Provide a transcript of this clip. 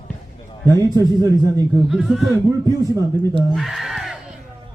양인철 시설이사님, 그 수통에 물 비우시면 안 됩니다.